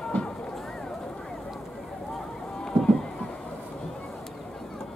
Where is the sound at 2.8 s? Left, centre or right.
Centre.